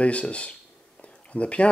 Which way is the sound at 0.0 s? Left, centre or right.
Left.